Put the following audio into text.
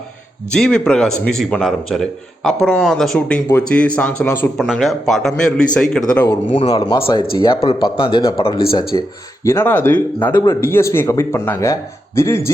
GV Prakash music பண்ண ஆரம்பித்தார். அப்புறம் அந்த ஷூட்டிங் போச்சு, சாங்ஸ் எல்லாம் ஷூட் பண்ணாங்க. படமே ரிலீஸ் ஆகி கிட்டத்தட்ட ஒரு 3-4 மாதம் ஆயிடுச்சு. ஏப்ரல் 10ஆம் தேதி அந்த படம் ரிலீஸ் ஆச்சு. என்னடா அது நடுவில் டிஎஸ்பியை கமிட் பண்ணாங்க, திடீர்னு.